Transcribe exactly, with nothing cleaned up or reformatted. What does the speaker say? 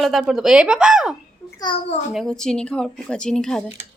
তারপর দেবো। এই বাবা, দেখো চিনি খাওয়ার পোকা, চিনি খাবে।